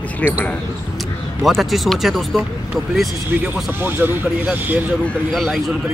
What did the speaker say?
इसलिए पढ़ा है। बहुत अच्छी सोच है दोस्तों। तो प्लीज़ इस वीडियो को सपोर्ट ज़रूर करिएगा, शेयर ज़रूर करिएगा, लाइक ज़रूर करिएगा।